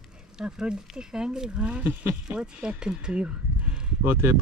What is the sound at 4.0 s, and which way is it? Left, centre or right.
Speech, right.